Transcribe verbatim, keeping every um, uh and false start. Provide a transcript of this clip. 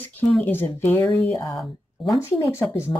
king is a very, um, once he makes up his mind,